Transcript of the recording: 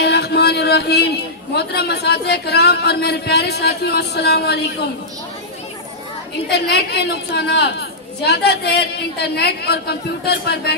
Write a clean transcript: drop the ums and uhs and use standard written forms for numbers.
मोहतरम असातिज़ा कराम और मेरे प्यारे साथियों, अस्सलाम वालेकुम। इंटरनेट के नुकसानात। ज़्यादा देर इंटरनेट और कंप्यूटर पर।